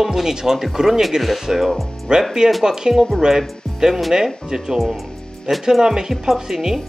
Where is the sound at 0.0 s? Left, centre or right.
Centre.